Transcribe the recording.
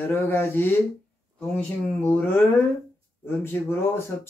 여러 가지 동식물을 음식으로 섭취.